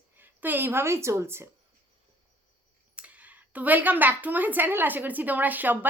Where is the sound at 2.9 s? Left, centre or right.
Centre.